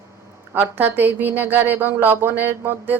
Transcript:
অর্থাৎ এই ভিনেগার এবং লবণের মধ্যে।